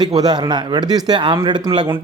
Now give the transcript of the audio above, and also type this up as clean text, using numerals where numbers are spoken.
ఉదాహరణ. విడదీస్తే ఆమ్రేడితంలాగా ఉంటే.